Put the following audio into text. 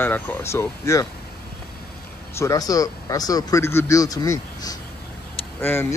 That car. So yeah, so that's a pretty good deal to me. And.